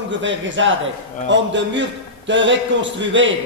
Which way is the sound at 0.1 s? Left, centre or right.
Right.